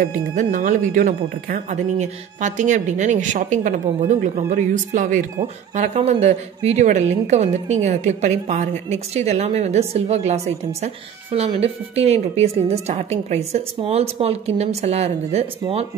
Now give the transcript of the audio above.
அப்படிங்கிறது 4 வீடியோ நான் போட்டிருக்கேன். அதை நீங்கள் பார்த்தீங்க அப்படின்னா நீங்கள் ஷாப்பிங் பண்ண போகும்போது உங்களுக்கு ரொம்ப யூஸ்ஃபுல்லாகவே இருக்கும். மறக்காமல் அந்த வீடியோவோட லிங்க்கை வந்துட்டு நீங்கள் கிளிக் பண்ணி பாருங்கள். நெக்ஸ்ட் இது எல்லாமே வந்து சில்வர் கிளாஸ் ஐட்டம்ஸை ஃபுல்லாக வந்து 59 ருபீஸ்லேருந்து starting price. Small small கிண்ணம்ஸ் எல்லாம் இருந்தது. ஸ்மால்.